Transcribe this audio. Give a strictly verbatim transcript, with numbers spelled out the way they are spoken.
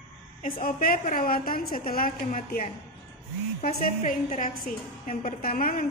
S O P perawatan setelah kematian. Fase preinteraksi. Yang pertama,